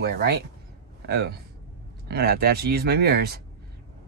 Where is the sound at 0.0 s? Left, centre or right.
Right.